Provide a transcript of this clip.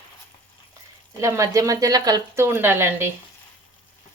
ఇలా మధ్య మధ్యలో కలుపుతూ ఉండాలండి.